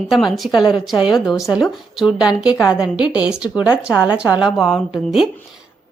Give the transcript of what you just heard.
ఎంత మంచి కలర్ వచ్చాయో దోశలు. చూడ్డానికే కాదండి, టేస్ట్ కూడా చాలా చాలా బాగుంటుంది.